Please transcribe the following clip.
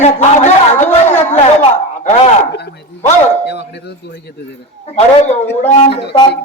घातला, म्हणजे आजोबाई घातला. हा. बरोबर. अरे एवढा मोठा.